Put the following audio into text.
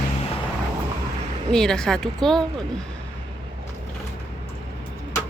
นี่แหละค่ะทุกคน